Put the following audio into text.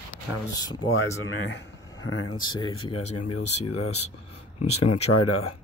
That was wise of me. All right, let's see if you guys are gonna be able to see this. I'm just gonna try to